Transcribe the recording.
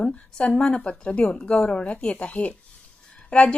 सन्मानपत्र देऊन गौरवण्यात येत आहे. राज्य.